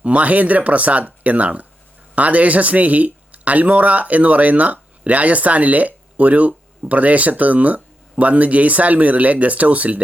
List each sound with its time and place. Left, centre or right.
0.0 s speech: right